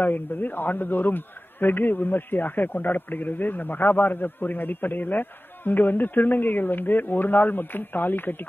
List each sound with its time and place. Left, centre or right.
0.0 s a man's voice: left